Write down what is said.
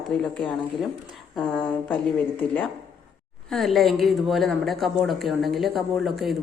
രാത്രിയിലൊക്കെ ആണെങ്കിലും പല്ലി വരുത്തില്ല. അതല്ല എങ്കിൽ ഇതുപോലെ നമ്മുടെ കബോർഡൊക്കെ ഉണ്ടെങ്കിൽ കബോർഡിലൊക്കെ.